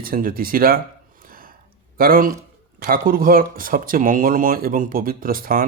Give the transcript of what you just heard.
জ্যোতিষীরা, কারণ ঠাকুরঘর সবচেয়ে মঙ্গলময় এবং পবিত্র স্থান।